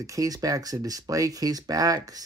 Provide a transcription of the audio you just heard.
The case backs and display case backs.